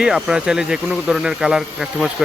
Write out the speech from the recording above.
আপনারা চাইলে যে কোনো ধরনের কালার কাস্টমাইজ করে।